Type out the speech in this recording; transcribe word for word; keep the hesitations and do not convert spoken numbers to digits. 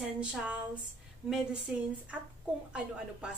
Essentials, medicines, at kung ano-ano pa.